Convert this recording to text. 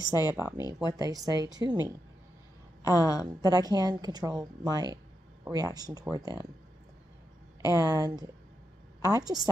Say about me, what they say to me. But I can control my reaction toward them. And I've just